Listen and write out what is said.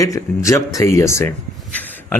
જપ્ત થઈ જશે.